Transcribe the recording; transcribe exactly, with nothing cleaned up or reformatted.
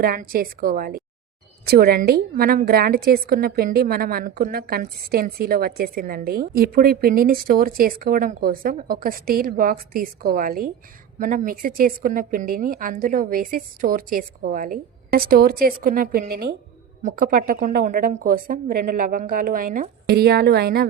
Grind చేసుకోవాలి. చూడండి, మనం గ్రైండ్ చేసుకున్న పిండి మనం అనుకున్న కన్సిస్టెన్సీలో వచ్చేసిందండి. ఇప్పుడు ఈ పిండిని స్టోర్ చేసుకోవడం కోసం ఒక స్టీల్ బాక్స్ తీసుకోవాలి. మనం మిక్స్ చేసుకున్న పిండిని అందులో వేసి స్టోర్ చేసుకోవాలి. స్టోర్ చేసుకున్న పిండిని ముక్క పట్టకుండా ఉండడం కోసం రెండు లవంగాలు అయినా మిరియాలు అయినా.